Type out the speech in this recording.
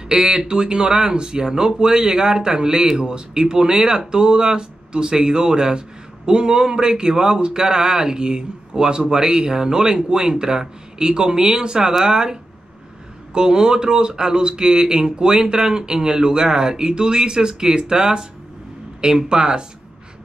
Tu ignorancia no puede llegar tan lejos y poner a todas tus seguidoras. Un hombre que va a buscar a alguien o a su pareja no la encuentra y comienza a dar con otros a los que encuentran en el lugar, y tú dices que estás en paz.